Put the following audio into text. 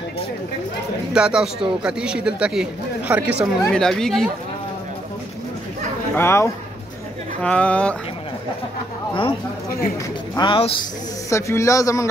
دا تاسو ته کتی شي، دلته کې هر قسم ملاویږي. او صفی الله زمونږ.